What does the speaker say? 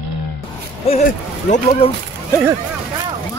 เฮ้ยเฮ้ยหลบหลบหลบเฮ้ยเฮ้ย